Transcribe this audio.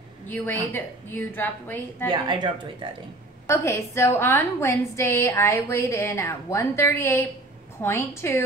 You weighed, you dropped weight that day? Yeah, I dropped weight that day. Okay, so on Wednesday, I weighed in at 138.2.